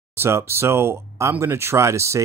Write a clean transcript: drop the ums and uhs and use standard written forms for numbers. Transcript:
What's up? So I'm going to try to save.